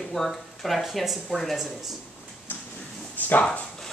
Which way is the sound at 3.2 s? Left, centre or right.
Left.